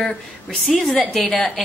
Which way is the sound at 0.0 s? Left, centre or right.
Centre.